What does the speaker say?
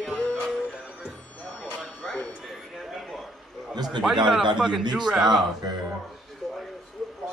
This nigga got a unique style, cuz.